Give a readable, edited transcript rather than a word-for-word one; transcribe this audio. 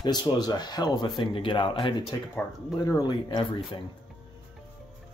This was a hell of a thing to get out. I had to take apart literally everything.